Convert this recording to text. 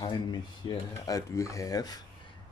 Behind me here I do have